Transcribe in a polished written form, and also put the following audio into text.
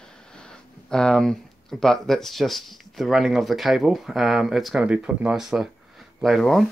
But that's just the running of the cable. It's going to be put nicer later on.